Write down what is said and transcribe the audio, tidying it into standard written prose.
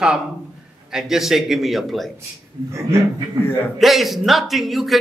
Come and just say, give me your plate. There is nothing you can